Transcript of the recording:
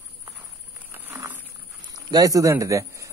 Guys, ഇത് കണ്ടില്ലേ?